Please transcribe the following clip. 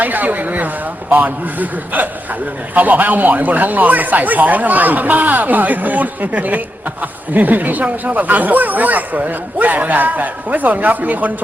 คิว ปอน เขาบอกให้เอาหมอนบนห้องนอนมาใส่ท้องทำไมอีก บ้าเปล่าไอ้กู นี่ ที่ช่างตัดผมไม่ผักสวยนะ แปดแปดแปด ผมไม่สนครับ มีคน